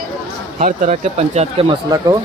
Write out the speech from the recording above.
हर तरह के पंचायत के मसला को।